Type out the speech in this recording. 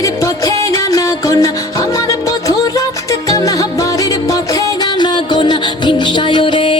পথে আনা গোনা, আমার বধূ রাত কানা, বাড়ির পথে আনা গোনা, ভিনসায়রে।